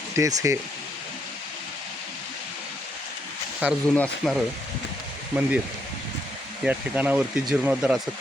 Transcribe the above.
तेच हे फार जुनं असणारं मंदिर. या ठिकाणावरती जीर्णोद्धाराचं.